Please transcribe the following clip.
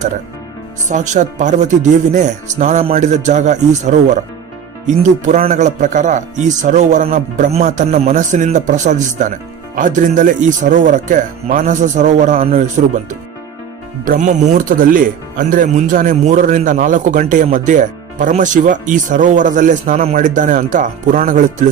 ಸಾಕ್ಷಾತ್ ಪಾರ್ವತಿ ದೇವಿನೇ ಸ್ನಾನ ಮಾಡಿದ ಜಾಗ ಈ ಸರೋವರ. ಹಿಂದೂ ಪುರಾಣಗಳ ಪ್ರಕಾರ ಈ ಸರೋವರನ ಬ್ರಹ್ಮ ತನ್ನ ಮನಸ್ಸಿನಿಂದ ಪ್ರಸಾದಿಸಿದ್ದಾನೆ. ಆದ್ರಿಂದಲೇ ಈ ಸರೋವರಕ್ಕೆ ಮಾನಸ ಸರೋವರ ಅನ್ನೋ ಹೆಸರು ಬಂತು. ಬ್ರಹ್ಮ ಮುಹೂರ್ತದಲ್ಲಿ ಅಂದ್ರೆ ಮುಂಜಾನೆ 3ರಿಂದ 4 ಗಂಟೆಯ ಮಧ್ಯೆ ಪರಮಶಿವ ಈ ಸರೋವರದಲ್ಲೇ ಸ್ನಾನ ಮಾಡಿದ್ದಾನೆ ಅಂತ ಪುರಾಣಗಳು.